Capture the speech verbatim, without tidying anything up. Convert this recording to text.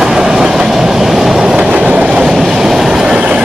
(no speech)